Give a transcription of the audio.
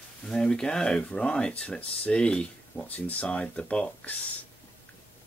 And there we go. Right, let's see what's inside the box.